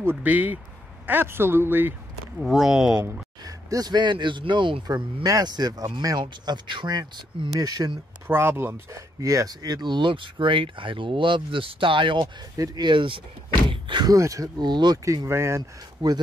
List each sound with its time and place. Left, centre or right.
0.0 s a man's voice: right
2.4 s speech: centre
3.4 s speech: right
6.1 s speech: right
7.6 s speech: right
8.3 s a man's voice: right
8.9 s speech: right
12.5 s speech: right
12.8 s speech: right
14.0 s speech: right
14.6 s speech: right
15.2 s speech: right
16.0 s speech: right